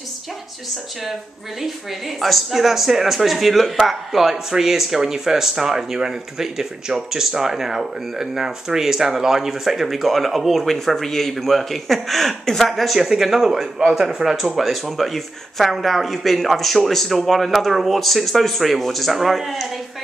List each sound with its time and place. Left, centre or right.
1.6 s speech: centre
13.1 s speech: centre